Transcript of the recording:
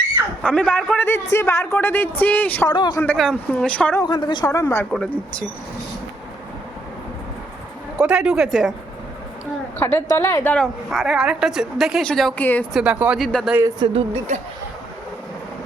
আমি বার করে দিচ্ছি, বার করে দিচ্ছি, সরো ওখান থেকে, সরো ওখান থেকে, সরো, আমি বার করে দিচ্ছি। কোথায় ঢুকেছে? খাটের তলায়। দাঁড়াও, আরেকটা দেখে এসে যাও কে এসছে। দেখো অজিত দাদা এসছে দুধ দিতে।